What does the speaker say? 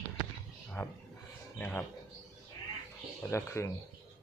นะครับ เนี่ยครับ ก็จะขึง